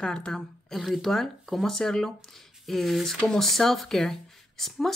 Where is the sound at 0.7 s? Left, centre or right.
Centre.